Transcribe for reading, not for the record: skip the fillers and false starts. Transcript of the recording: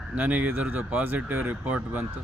ನನಗೆ ಇದ್ರದ್ದು positive report ಬಂತು.